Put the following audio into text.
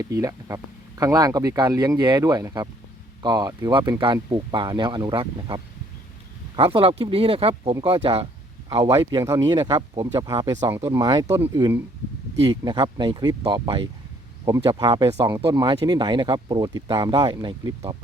ปีแล้วนะครับ ข้างล่างก็มีการเลี้ยงแย้ด้วยนะครับ ก็ถือว่าเป็นการปลูกป่าแนวอนุรักษ์นะครับ ครับสำหรับคลิปนี้นะครับ ผมก็จะเอาไว้เพียงเท่านี้นะครับ ผมจะพาไปส่องต้นไม้ต้นอื่นอีกนะครับ ในคลิปต่อไป ผมจะพาไปส่องต้นไม้ชนิดไหนนะครับ โปรดติดตามได้ในคลิปต่อไป